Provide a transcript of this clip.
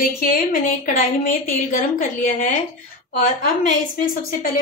देखिए, मैंने कढ़ाई में तेल गरम कर लिया है और अब मैं इसमें सबसे पहले